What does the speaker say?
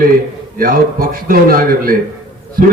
ಯಾವ ಪಕ್ಷದವನಾಗಿರ್ಲಿ.